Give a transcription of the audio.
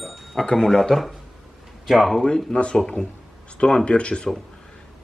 Акумулятор тяговий на сотку 100 ампер часов.